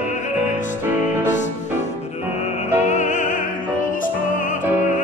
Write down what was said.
Caelestis, Deus Pater.